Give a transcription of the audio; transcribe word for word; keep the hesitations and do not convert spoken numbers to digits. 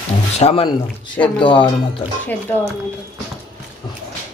সামান্য সেদ্ধ হওয়ার মতন। সেদ্ধ হওয়ার মতো।